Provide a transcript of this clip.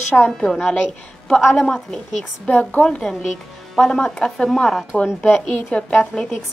ሻምፒዮና ላይ፣ በዓለም አትሌቲክስ፣ በጎልደን ሊግ፣ በዓለም አቀፍ ማራቶን፣ በኢትዮጵያ አትሌቲክስ።